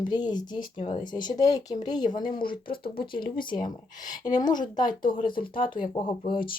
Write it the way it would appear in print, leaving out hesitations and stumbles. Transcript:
Мрії здійснювалися, і що деякі мрії, вони можуть просто бути ілюзіями і не можуть дати того результату, якого б ви очікували.